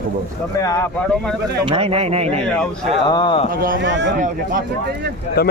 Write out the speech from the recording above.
તમે આ પાડોમાં. નહીં નહીં નહીં નહીં. આવશે. હા. તમે.